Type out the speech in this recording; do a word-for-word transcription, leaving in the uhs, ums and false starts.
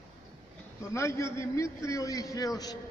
Τον Άγιο Δημήτριο είχε ως